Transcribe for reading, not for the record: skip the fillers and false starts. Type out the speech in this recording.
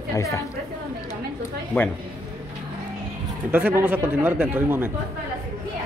Ahí está. Bueno, entonces vamos a continuar dentro de un momento.